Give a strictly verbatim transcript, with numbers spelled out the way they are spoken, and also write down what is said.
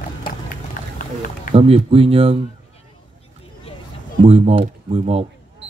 Lâm nghiệp Quy Nhơn mười một mười một.